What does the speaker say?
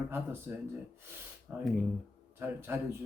받았어요. 이제 잘해주.